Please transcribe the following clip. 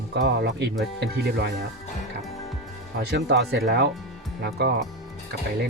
ก็ล็อกอินไว้เป็นที่เรียบร้อยแล้วครับ พอเชื่อมต่อเสร็จแล้วเราก็กลับไปเล่น